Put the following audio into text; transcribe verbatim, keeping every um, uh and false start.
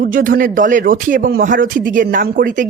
দুর্যোধনের দলে রথী এবং মহারথী দিগের নাম করিতে।